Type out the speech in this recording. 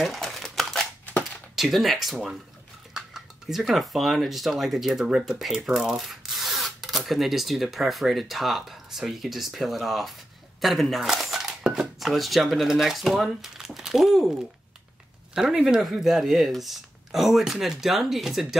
To the next one. These are kind of fun. I just don't like that you have to rip the paper off. Why couldn't they just do the perforated top so you could just peel it off? That'd have been nice. So let's jump into the next one. Ooh, I don't even know who that is. Oh, it's an Adundi. It's a